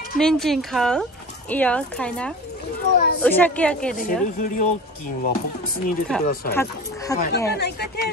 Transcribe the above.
人参買う？いいよ、買いな。お酒あげるよ。セルフ料金はボックスに入れてください。 100円。